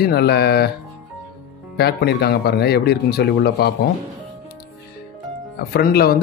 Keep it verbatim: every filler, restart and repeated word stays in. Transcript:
நல்லா பேக் பண்ணியிருக்காங்க பாருங்கள், எப்படி இருக்குன்னு சொல்லி உள்ளே பார்ப்போம். ஃப்ரண்டில் வந்து.